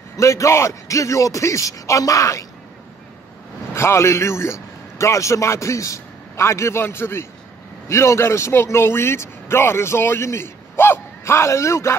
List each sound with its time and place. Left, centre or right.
0.2 s a man's voice: left
3.7 s a man's voice: left